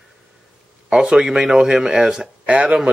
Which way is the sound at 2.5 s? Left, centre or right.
Right.